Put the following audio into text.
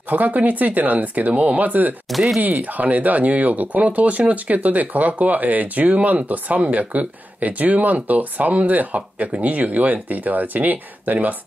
価格についてなんですけども、まず、デリー、羽田、ニューヨーク。この投資のチケットで価格は、10万と3824円っていった形になります。